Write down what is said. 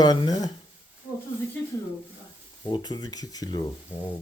Anne? 32 kilo. 32 kilo. Oo.